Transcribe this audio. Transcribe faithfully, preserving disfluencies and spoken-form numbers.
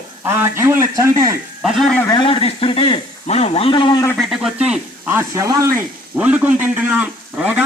ఆ జీవుల్ని చంపి బజార్లో వేలాడదీస్తుంటే మనం వందల వందలు పెట్టుకొచ్చి ఆ శవాల్ని వండుకొని తింటున్నాం. రోగా.